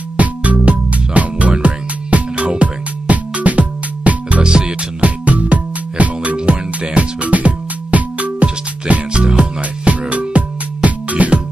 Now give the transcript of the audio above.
So I'm wondering and hoping, as I see you tonight, I have only one dance with you, just to dance the whole night through. You.